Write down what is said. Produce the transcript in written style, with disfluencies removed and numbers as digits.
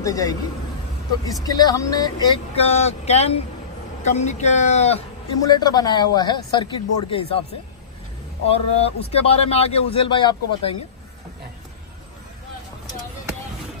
जाएगी। तो इसके लिए हमने एक can company के इमुलेटर बनाया हुआ है सर्किट बोर्ड के हिसाब से, और उसके बारे में आगे उज़ैल भाई आपको बताएंगे।